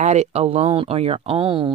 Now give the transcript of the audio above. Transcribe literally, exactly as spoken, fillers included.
At it alone on your own.